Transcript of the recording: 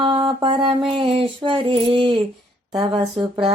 Parameshwari తవ.